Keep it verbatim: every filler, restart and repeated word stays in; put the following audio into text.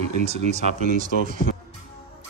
Incidents happen and stuff.